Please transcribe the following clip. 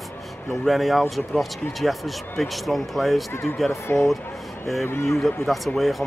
You know, Rennie out, Zabrodsky, Jeffers, big strong players. They do get it forward. We knew that we'd have to work on